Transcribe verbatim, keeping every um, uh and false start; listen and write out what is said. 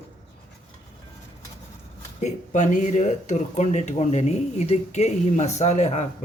ಪನೀರ್ ತುರ್ಕೊಂಡು ಇಟ್ಕೊಂಡೇನಿ. ಇದಕ್ಕೆ ಈ ಮಸಾಲೆ ಹಾಕಬೇಕು.